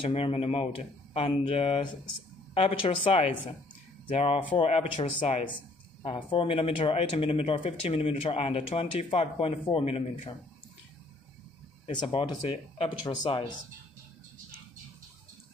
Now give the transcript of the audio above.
Measurement mode. And aperture size, there are four aperture size, 4 mm, 8 mm, 15 mm, and 25.4 mm. It's about the aperture size.